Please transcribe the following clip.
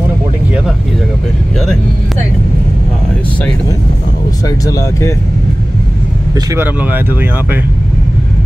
उन्होंने बोटिंग किया था ये जगह पे, याद है? साइड। हाँ, इस साइड में, हाँ, उस साइड से ला के पिछली बार हम लोग आए थे तो यहाँ पे।